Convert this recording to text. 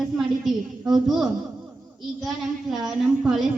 ಮಾಡಿದ್ದೀವಿ, ಹೌದು. ಈಗ ನಮ್ಮ ಕಾಲೇಜ್.